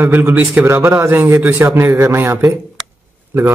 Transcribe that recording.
बिल्कुल इसके बराबर आ जाएंगे। तो इसे आपने क्या करना है, यहाँ पे लगा।